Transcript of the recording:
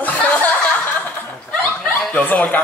有这么刚？